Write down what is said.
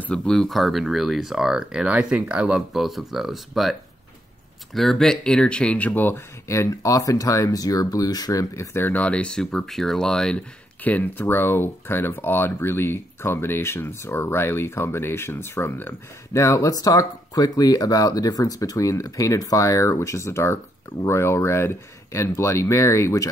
The blue carbon Rillies are, and I think I love both of those, but they're a bit interchangeable, and oftentimes your blue shrimp, if they're not a super pure line, can throw kind of odd Riley combinations or Riley combinations from them. Now, let's talk quickly about the difference between a Painted Fire, which is a dark royal red, and Bloody Mary, which